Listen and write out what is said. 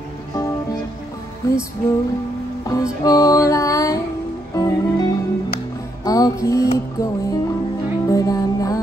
This road is all I own. I'll keep going, but I'm not.